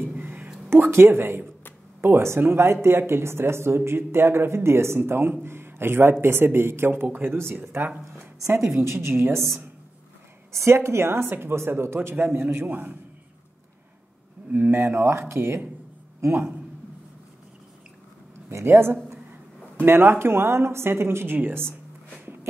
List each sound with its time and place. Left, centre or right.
0.2 s a sound: right
0.7 s a man's voice: right
8.6 s speech: right
10.5 s speech: right
14.5 s a man's voice: right
18.5 s speech: right
22.2 s walk: right